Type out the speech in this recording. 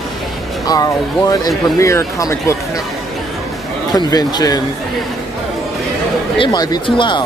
Our one and premier comic book convention. It might be too loud.